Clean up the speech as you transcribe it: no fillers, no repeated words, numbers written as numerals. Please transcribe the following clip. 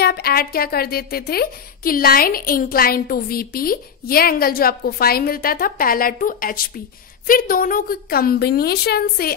आप ऐड क्या कर देते थे कि line incline to VP, ये एंगल जो आपको फाई मिलता था parallel to HP। फिर दोनों के कॉम्बिनेशन से।